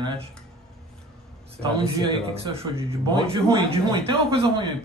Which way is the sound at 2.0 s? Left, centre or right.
Centre.